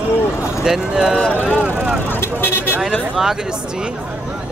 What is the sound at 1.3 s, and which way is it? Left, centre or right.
Speech, left.